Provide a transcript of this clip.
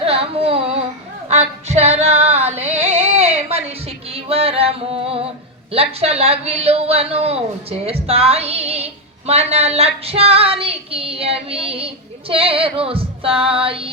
వరము, అక్షరాలే మనిషికి వరము, లక్షల విలువను చేస్తాయి, మన లక్ష్యానికి అవి చేరుస్తాయి.